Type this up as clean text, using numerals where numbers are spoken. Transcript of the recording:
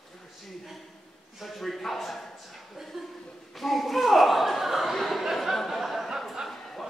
Never seen such recalcitrance.